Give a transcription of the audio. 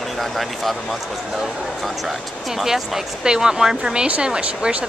$29.95 a month with no contract. Fantastic. If they want more information, where should